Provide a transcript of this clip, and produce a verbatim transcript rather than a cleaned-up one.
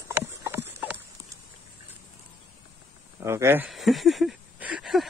Oke.